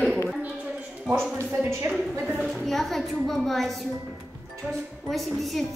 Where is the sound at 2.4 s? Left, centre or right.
Centre.